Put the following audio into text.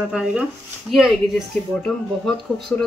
आएगा। ये आएगी जिसकी बॉटम, बहुत खूबसूरत।